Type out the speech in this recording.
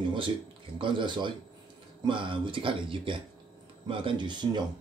蓉嘅雪，擎乾咗水，咁啊會即刻嚟醃嘅。咁啊跟住蒜蓉。